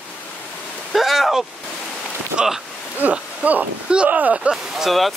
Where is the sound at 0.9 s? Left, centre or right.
Centre.